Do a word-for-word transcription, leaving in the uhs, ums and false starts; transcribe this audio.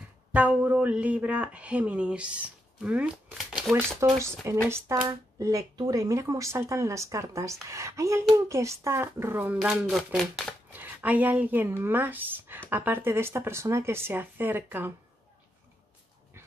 Tauro, Libra, Géminis. ¿Mm? Puestos en esta lectura. Y mira cómo saltan las cartas. Hay alguien que está rondándote. Hay alguien más aparte de esta persona que se acerca.